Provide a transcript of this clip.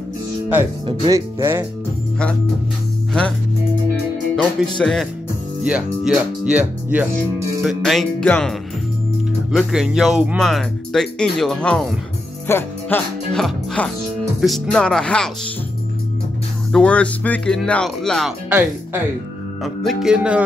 Hey, the big dad, huh? Huh? Don't be sad. Yeah, yeah, yeah, yeah. They ain't gone. Look in your mind, they in your home. Ha, ha, ha, ha. It's not a house. The word speaking out loud. Hey, hey, I'm thinking of.